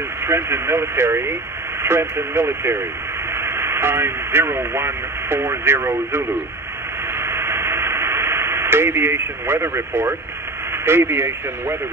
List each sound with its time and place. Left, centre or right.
0.2 s speech: right
7.2 s radio: right
10.7 s speech: right